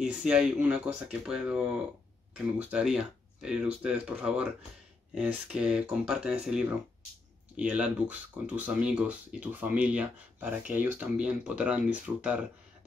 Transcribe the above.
Y si hay una cosa que me gustaría pedir a ustedes, por favor, es que comparten ese libro y el AdBooks con tus amigos y tu familia para que ellos también podrán disfrutar.